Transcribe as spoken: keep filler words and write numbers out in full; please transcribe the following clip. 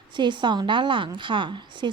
สี่สองด้านหลังค่ะ